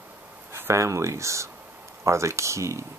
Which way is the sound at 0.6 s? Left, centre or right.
Right.